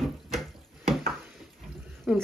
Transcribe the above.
In